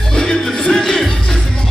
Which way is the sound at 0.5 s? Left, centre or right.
Centre.